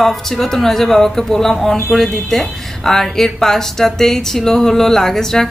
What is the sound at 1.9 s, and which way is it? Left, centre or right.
Speech, centre.